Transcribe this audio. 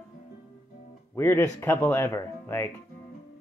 Weirdest couple ever. Like,